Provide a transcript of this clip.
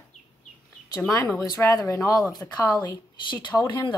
Jemima was rather in awe of the collie. She told him the